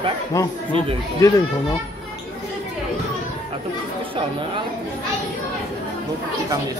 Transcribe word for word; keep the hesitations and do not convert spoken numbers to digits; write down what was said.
Tak? No, Z jedynką. Z jedynką, no. A to przyspieszone, ale... Bo tam jest.